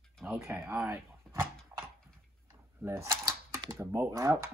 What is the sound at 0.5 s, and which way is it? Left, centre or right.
Speech, right.